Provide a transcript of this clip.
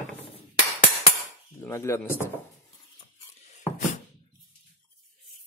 Для наглядности.